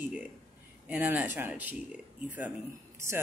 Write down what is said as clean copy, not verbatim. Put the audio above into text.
It. And I'm not trying to cheat it. You feel me? So.